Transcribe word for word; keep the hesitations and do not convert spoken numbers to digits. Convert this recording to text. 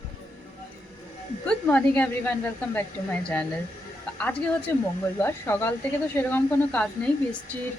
Good morning everyone, welcome back to my channel. আজকে হচ্ছে মঙ্গলবার, সকাল থেকে তো সেরকম কোনো কাজ নেই। বৃষ্টির।